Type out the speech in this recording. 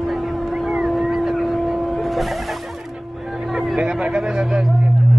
Venga para acá, venga acá.